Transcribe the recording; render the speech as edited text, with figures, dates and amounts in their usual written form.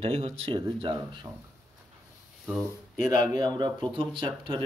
এটাই হচ্ছে এদের জারণ সংখ্যা। তো এর আগে আমরা প্রথম চ্যাপ্টারে।